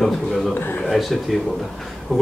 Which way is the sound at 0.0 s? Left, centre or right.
Centre.